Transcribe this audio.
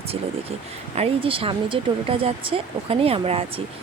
ছিল দেখে। আর এই যে সামনে যে টোটোটা যাচ্ছে ওখানেই আমরা আছি।